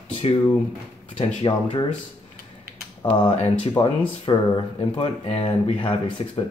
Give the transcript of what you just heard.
Two potentiometers and two buttons for input, and we have a 6-bit